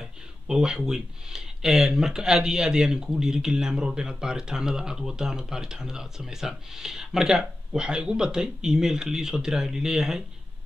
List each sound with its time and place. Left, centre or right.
0.0 s speech: centre